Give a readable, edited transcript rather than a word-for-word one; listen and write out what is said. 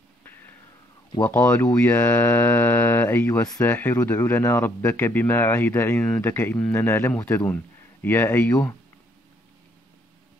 وقالوا يا أيها الساحر ادع لنا ربك بما عهد عندك إننا لمهتدون. يا أيها.